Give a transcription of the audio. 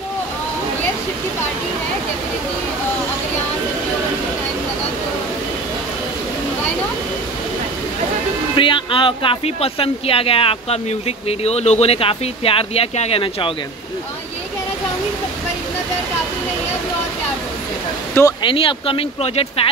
Yes, Shiv की party है definitely. अगर यहाँ से भी लोगों को टाइम लगा तो why not. प्रिया, काफ़ी पसंद किया गया आपका म्यूजिक वीडियो, लोगों ने काफ़ी प्यार दिया, क्या कहना चाहोगे? ये कहना चाहूँगी कि पर इतना प्यार काफ़ी नहीं है, अभी और प्यार दो। तो any upcoming project?